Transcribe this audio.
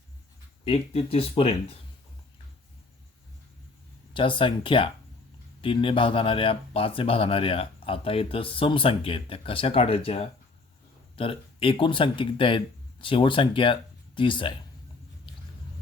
1 ते 30पर्यंत च्या संख्या 3ने भाग जाणाऱ्या, 5ने भाग जाणाऱ्या, आता इथं समसंख्या आहेत, त्या कशा काढायच्या? तर एकूण संख्या किती आहेत? शेवट संख्या 30 आहे.